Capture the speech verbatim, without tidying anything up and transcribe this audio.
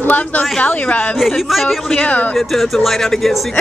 Loves those belly rubs. It's so Yeah, you might be able to get her to, to, to lie down again.